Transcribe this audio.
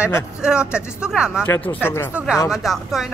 Ne. Od 400 grama. 400 grama, da. To je.